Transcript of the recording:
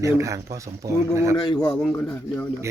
แนวทางพ่อสมปอง มึงบ่ นะครับ ได้พ่อเบิ่งกันนะเดี๋ยวเดี๋ยว